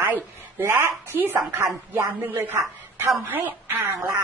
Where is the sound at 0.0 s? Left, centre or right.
Right.